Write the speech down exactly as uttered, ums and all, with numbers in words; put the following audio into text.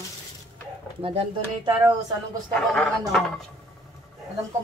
Madam Donita Rose, anong gusto mong ano? Alam ko.